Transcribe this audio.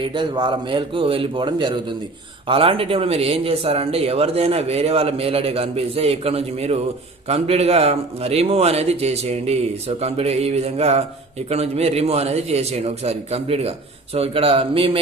Details వాళ్ళ మెయిల్కు వెళ్ళిపోవడం జరుగుతుంది. అలాంటి టైంలో మీరు ఏం చేస్తారంటే ఎవరిదైనా వేరే వాళ్ళ మెయిల్ ఐడి కనిపిస్తే ఇక్కడ నుంచి మీరు కంప్లీట్గా రిమూవ్ అనేది చేసేయండి. సో కంప్లీట్గా ఈ విధంగా ఇక్కడ నుంచి మీరు రిమూవ్ అనేది చేసేయండి ఒకసారి కంప్లీట్గా. సో ఇక్కడ మీ